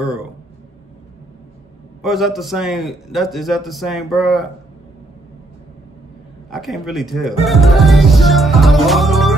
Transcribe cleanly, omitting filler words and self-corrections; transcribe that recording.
Girl. Or is that the same? Is that the same bride? I can't really tell.